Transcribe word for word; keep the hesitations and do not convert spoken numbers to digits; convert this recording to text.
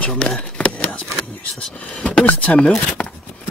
On there. Yeah, that's pretty useless. There is a ten mil.